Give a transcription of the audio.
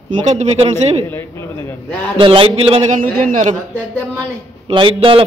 මොකද්ද මේ කරන සේවය? ලයිට් බිල බැඳ ගන්න. දැන් ලයිට් බිල බැඳ ගන්න විදියක් නෑ අර. සද්දයක් දැම්මනේ. ලයිට් දාලා.